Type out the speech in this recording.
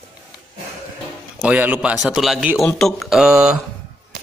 Oh ya, lupa satu lagi untuk.